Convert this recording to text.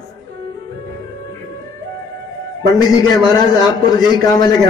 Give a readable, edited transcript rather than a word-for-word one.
पंडित जी कहे, महाराज, आपको तो यही काम है, लेकिन।